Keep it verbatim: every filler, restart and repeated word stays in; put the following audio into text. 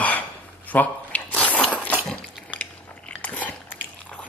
爽。